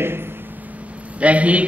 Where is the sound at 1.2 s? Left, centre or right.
Right.